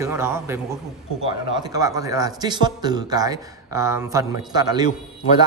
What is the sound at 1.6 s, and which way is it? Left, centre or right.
A man's voice, centre.